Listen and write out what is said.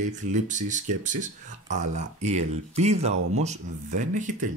θλίψη, σκέψεις, αλλά η ελπίδα όμως δεν έχει τελειώσει.